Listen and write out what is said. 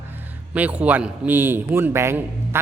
ไม่ควรมีหุ้นแบงก์